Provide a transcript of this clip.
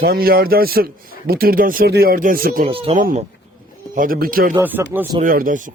Tam yerden sık. Bu turdan sonra da yerden sık olasın, tamam mı? Hadi bir kere daha saklan, sonra yerden sık.